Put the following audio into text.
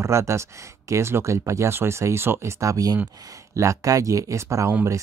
Ratas, que es lo que el payaso ese hizo, está bien. La calle es para hombres.